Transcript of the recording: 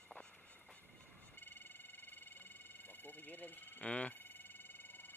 Bỏ cuốc ở dưới đây đi. Ừ.